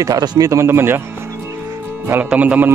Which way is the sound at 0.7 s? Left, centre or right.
Right.